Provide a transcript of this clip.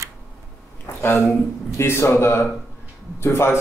And these are the two files.